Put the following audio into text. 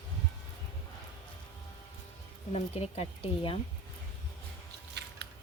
നമുക്കിനി കട്ട് ചെയ്യാം.